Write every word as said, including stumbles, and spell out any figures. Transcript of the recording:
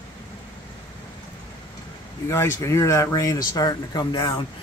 You guys can hear that rain is starting to come down.